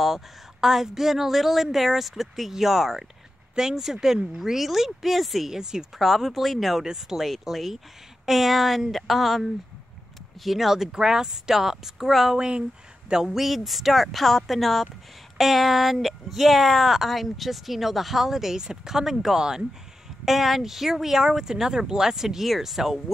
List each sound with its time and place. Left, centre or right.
0.0 s speech: centre
5.6 s speech: centre
5.9 s speech: centre
12.4 s speech: centre